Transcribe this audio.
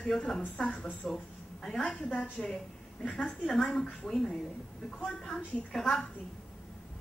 להיות על המסך בסוף. אני רק יודעת שנכנסתי למים הקפואים האלה, וכל פעם שהתקרבתי.